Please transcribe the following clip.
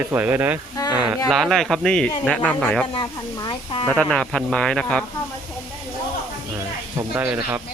สวยเลยนะ ร้านอะไรครับนี่แนะนำหน่อยครับ รัตนาพันไม้ค่ะ รัตนาพันไม้นะครับ เข้ามาชมได้เลย ชมได้เลยนะครับ